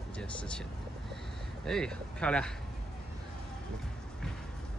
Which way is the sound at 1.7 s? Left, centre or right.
Centre.